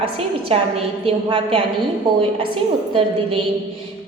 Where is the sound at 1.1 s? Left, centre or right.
Right.